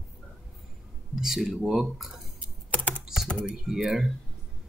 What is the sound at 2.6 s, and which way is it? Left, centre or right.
Typing, left.